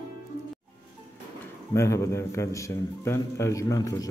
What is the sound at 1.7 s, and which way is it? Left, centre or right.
A man's voice, centre.